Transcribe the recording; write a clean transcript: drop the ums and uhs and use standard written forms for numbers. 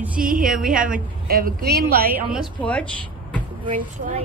You see here we have a green light on this porch. Grinch light.